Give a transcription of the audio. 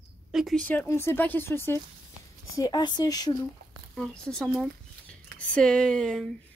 Equicial, on ne sait pas qu'est-ce que c'est. C'est assez chelou, hein, sincèrement. C'est...